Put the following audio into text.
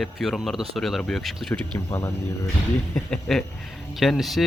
Hep yorumlarda soruyorlar bu yakışıklı çocuk kim falan diye böyle bir. Kendisi.